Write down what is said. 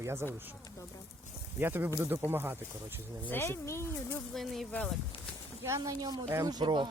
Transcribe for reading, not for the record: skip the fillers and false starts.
Я залишу. Добре. Я тобі буду допомагати, коротше, з ним. Це мій улюблений велик. Я на ньому дуже М-Pro.